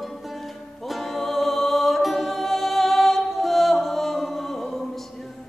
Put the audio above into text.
Порокомся.